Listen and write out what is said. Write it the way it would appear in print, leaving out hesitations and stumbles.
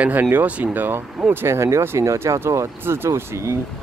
很流行的哦，目前很流行的叫做自助洗衣。